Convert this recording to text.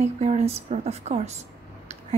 Make parents proud, of course.